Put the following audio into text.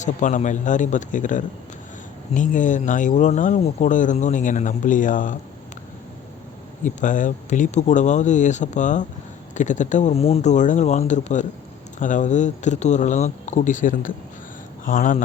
ஏசப்பா நம்ம எல்லாரையும் பார்த்து கேட்குறாரு, நீங்கள் நான் இவ்வளோ நாள் உங்கள் கூட இருந்தும் நீங்கள் என்னை நம்பலையா? இப்போ பிலிப்பு கூடவாவது ஏசப்பா கிட்டத்தட்ட ஒரு 3 வருடங்கள் வாழ்ந்திருப்பார், அதாவது திருத்தூதர்களெல்லாம் கூட்டி சேர்ந்து. ஆனால்